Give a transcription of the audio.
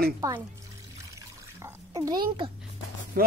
पानी। ड्रिंक।